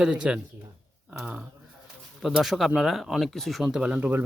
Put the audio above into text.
দিচ্ছেন। তো দর্শক, আপনারা অনেক কিছু শুনতে পারলেন রুবেল।